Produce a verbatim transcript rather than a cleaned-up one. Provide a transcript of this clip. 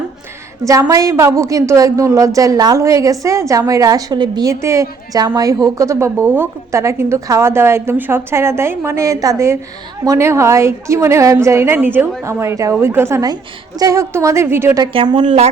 জামাই বাবু কিন্তু একদম লজ্জায় লাল হয়ে গেছে। জামাইরা আসলে বিয়েতে জামাই হোক অথবা বউ হোক, তারা কিন্তু খাওয়া দাওয়া একদম সব ছাড়া দেয়। মানে তাদের মনে হয় কি মনে হয় আমি জানি না, নিজেও আমার এটা অভিজ্ঞতা নাই। যাই হোক, তোমাদের ভিডিওটা কেমন লাগ।